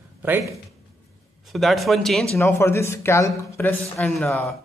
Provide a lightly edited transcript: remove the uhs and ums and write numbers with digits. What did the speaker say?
Right? So that's one change. Now for this calc, press and